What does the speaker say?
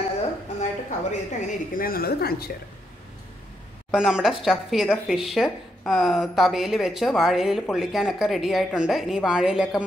അത് നന്നായിട്ട് കവർ ചെയ്തിട്ട് എങ്ങനെ ഇരിക്കുന്നത് എന്നുള്ളത് കാണിച്ചു തരാം. അപ്പോൾ നമ്മുടെ സ്റ്റഫ് ചെയ്ത ഫിഷ് തവയിൽ വെച്ച് വാഴയിലയിൽ പൊള്ളിക്കാനൊക്കെ റെഡി ആയിട്ടുണ്ട്. ഇനി വാഴയിലൊക്കെ.